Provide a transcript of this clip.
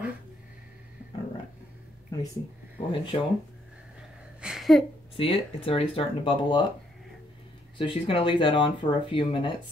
All right. Let me see. Go ahead and show them. See it? It's already starting to bubble up. So she's going to leave that on for a few minutes.